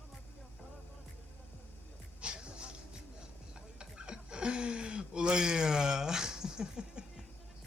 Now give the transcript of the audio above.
Ulan ya.